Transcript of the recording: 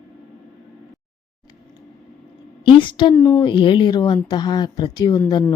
ಇಷ್ಟನ್ನು ಹೇಳಿರುವಂತಹ ಪ್ರತಿಯೊಂದನ್ನು.